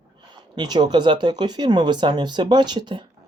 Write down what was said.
Нічого казати, якої фірми, ви самі все бачите.